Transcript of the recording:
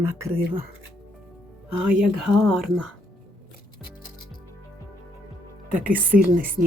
Накрило. А як гарно! Такий сильний сніг.